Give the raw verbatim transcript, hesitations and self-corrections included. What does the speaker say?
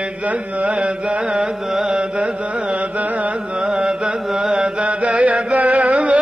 Da da da da da da da da da da da.